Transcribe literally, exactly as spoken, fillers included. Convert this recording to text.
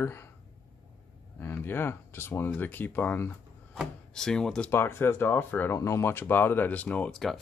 And yeah, just wanted to keep on seeing what this box has to offer. I don't know much about it. I just know it's got